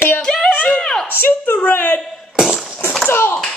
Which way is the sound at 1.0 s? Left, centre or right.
Left.